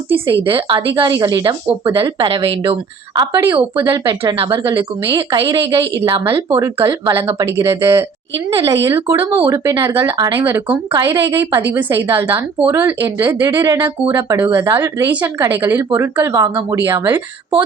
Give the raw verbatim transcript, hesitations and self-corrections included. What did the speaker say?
பூர்த்தி செய்து அதிகாரிகளிடம் ஒப்புதல் பெற வேண்டும். அப்படி ஒப்புதல் பெற்ற நபர்களுக்குமே கைரேகை இல்லாமல் பொருட்கள் வழங்கப்படுகிறது. இந்நிலையில் குடும்ப உறுப்பினர்கள் அனைவருக்கும் கைரேகை பதிவு செய்தால்தான் பொருள் என்று திடீரென கூறப்படுவதால் ரேஷன் கடைகளில் பொருட்கள் வாங்க முடியாமல்.